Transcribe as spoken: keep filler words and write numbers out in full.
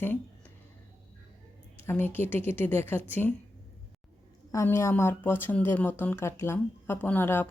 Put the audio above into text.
আমি কেটে কেটে দেখাচ্ছি। আমি আমার পছন্দের মতন কাটলাম, আপনারা।